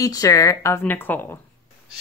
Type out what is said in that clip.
Feature of Nicole.